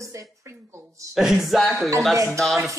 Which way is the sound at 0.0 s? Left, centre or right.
Right.